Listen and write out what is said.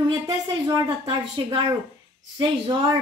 Até 6 horas da tarde, chegaram 6 horas.